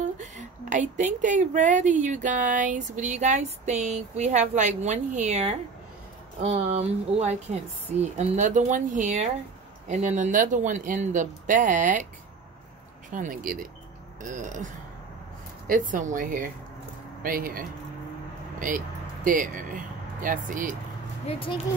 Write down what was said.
I think they ready, you guys. What do you guys think? We have like one here. Oh, I can't see. Another one here. And then another one in the back. I'm trying to get it. It's somewhere here. Right here. Right there. Y'all see it? You're taking.